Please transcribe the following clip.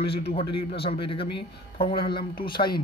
240 degree plus alpha, এটাকে আমি formula ফেললাম টু সাইন।